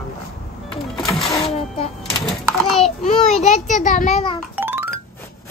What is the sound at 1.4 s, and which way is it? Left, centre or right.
Speech, centre.